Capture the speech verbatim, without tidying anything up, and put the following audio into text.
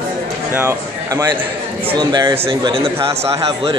Now, I might, it's a little embarrassing, but in the past I have littered.